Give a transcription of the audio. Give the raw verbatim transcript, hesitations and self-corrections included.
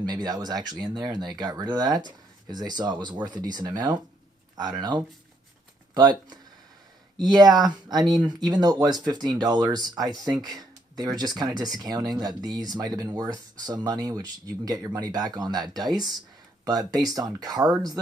Maybe that was actually in there and they got rid of that because they saw it was worth a decent amount. I don't know. But yeah, I mean, even though it was fifteen dollars, I think they were just kind of discounting that these might have been worth some money, which you can get your money back on that dice. But based on cards,